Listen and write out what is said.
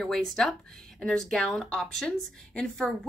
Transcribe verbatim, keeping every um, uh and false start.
Your waist up, and there's gown options. And for